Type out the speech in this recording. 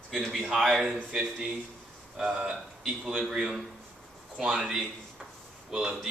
It's going to be higher than 50. Equilibrium quantity will have